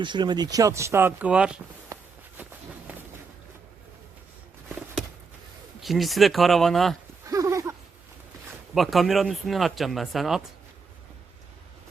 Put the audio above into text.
Düşüremedi. İki atış daha hakkı var. İkincisi de karavana. Bak kameranın üstünden atacağım ben. Sen at.